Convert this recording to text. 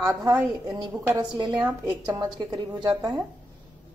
आधा नींबू का रस ले लें आप, 1 चम्मच के करीब हो जाता है।